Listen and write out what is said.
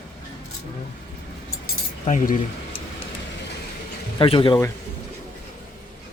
Thank you. തീരെ കഴിച്ചു നോക്കിയാ പോയി.